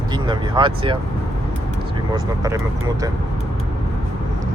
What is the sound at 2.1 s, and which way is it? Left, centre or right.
Speech, centre.